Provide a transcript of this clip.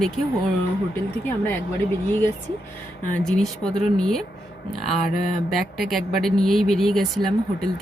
দেখে হোটেল থেকে আমরা একবারে বেরিয়ে গেছি জিনিসপত্র নিয়ে, আর ব্যাগট্যাগ একবারে নিয়েই বেরিয়ে গেছিলাম হোটেল।